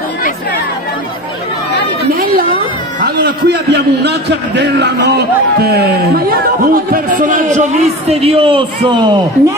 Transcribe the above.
Nello? Allora qui abbiamo un hacker della notte, un personaggio misterioso.